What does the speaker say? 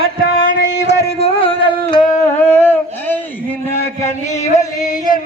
காட்டானை வருகுதல்லோ இந்த கன்னிவல்லி.